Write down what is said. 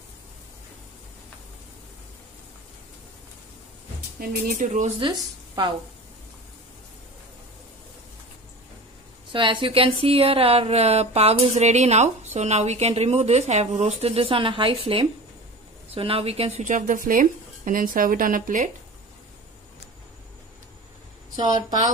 Then we need to roast this pav. So as you can see here, our pav is ready now. So now we can remove this. I have roasted this on a high flame. So now we can switch off the flame and then serve it on a plate. So our pav